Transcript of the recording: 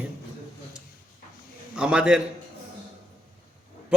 আমাদের।